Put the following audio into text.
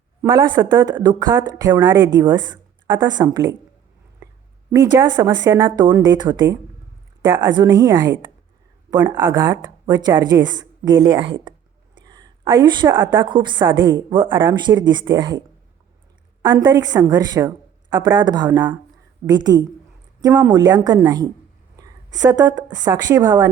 मला सतत दुःखात ठेवणारे दिवस आता संपले. मी ज्या समस्यांना तोंड देत होते त्या अजूनही आहेत, पण आघात व चार्जेस गेले आहेत. आयुष्य आता खूप साधे व आरामशीर दिसते आहे. आंतरिक संघर्ष, अपराध भावना, भीती किंवा मूल्यांकन नाही. सतत साक्षीभावाने.